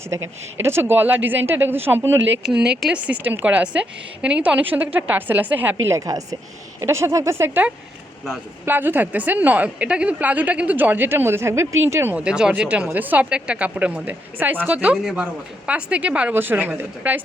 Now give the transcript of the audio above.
দেখেন, এটা হচ্ছে গলা ডিজাইনটা, এটা কিন্তু সম্পূর্ণ নেকলেস সিস্টেম করা আছে। এখানে কিন্তু অনেক সুন্দর একটা টার্সেল আছে, হ্যাপি লেখা আছে। এটার সাথে থাকতেছে একটা প্লাজো। প্লাজো থাকতেছে। এটা কিন্তু প্লাজোটা কিন্তু জর্জেটের মধ্যে থাকবে, প্রিন্টের মধ্যে, জর্জেটের মধ্যে, সফট একটা কাপড়ের মধ্যে। সাইজ কত? 5 থেকে 12 বছরের মধ্যে। প্রাইস।